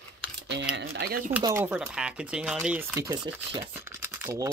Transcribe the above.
And I guess we'll go over the packaging on these because it's just glorious.